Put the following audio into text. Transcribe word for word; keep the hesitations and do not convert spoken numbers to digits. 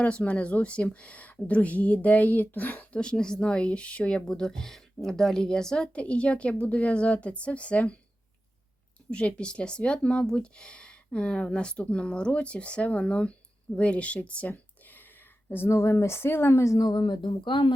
Зараз у мене зовсім другі ідеї, тож не знаю, що я буду далі в'язати і як я буду в'язати. Це все вже після свят, мабуть, в наступному році все воно вирішиться з новими силами, з новими думками.